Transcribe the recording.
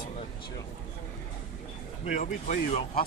Men jag vill på EU-anpassning.